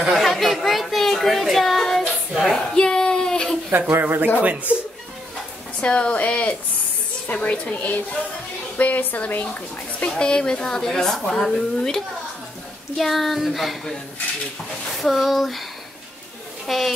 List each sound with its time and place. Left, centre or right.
0.1 s a sound: centre
2.6 s child singing: centre
4.0 s speech: right
5.8 s a woman's voice: left; by 13.9 s centre
15.0 s speech: centre
16.6 s speech: centre